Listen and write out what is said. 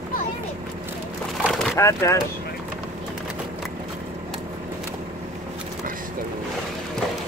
Pat that.